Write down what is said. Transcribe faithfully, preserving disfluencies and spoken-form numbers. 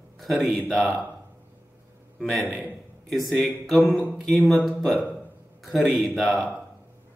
खरीदा। मैंने इसे कम कीमत पर खरीदा।